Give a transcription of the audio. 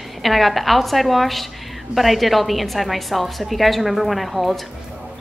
And I got the outside washed, but I did all the inside myself. So if you guys remember when I hauled